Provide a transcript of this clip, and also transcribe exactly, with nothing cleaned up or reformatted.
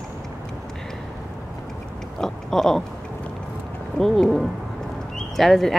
Oh, uh-oh. Ooh. That is an